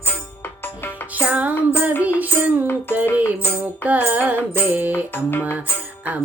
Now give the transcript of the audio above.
ಶಾಂಭವಿ ಶಂಕರಿ ಮೂಕಾಂಬೆ ಅಮ್ಮ.